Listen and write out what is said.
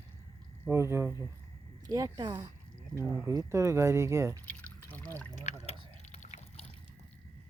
ওই যে ওই যে। একটা। ভিতরে গাড়ি গে। আছে।